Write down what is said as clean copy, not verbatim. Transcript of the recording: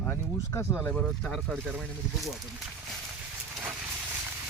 आणि ऊस कसा झालाय बरं 4-4.5 महिन्यामध्ये बघू आपण.